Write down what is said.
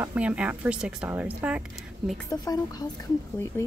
Shopmium app for $6 back. Makes the final cost completely